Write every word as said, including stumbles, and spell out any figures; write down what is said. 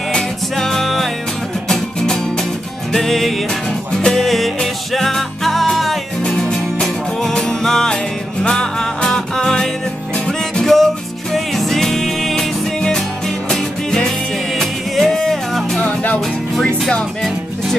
Time they, they shine. Oh my mind, well it goes crazy, singing. Listen, yeah. Uh, that was freestyle, man. This shit.